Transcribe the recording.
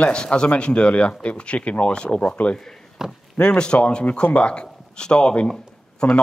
Unless, as I mentioned earlier, it was chicken, rice or broccoli. Numerous times we would come back starving from a